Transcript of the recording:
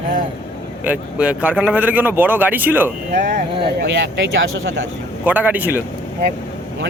কারখানার ভেতরে কি কোনো বড় গাড়ি ছিল? ওই একটাই 427। কটা গাড়ি ছিল?